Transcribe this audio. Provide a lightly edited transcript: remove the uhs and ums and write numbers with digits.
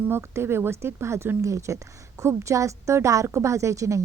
मग ते व्यवस्थित भाजून घ्यायचे आहेत. खूप जास्त डार्क भाजायचे नाही.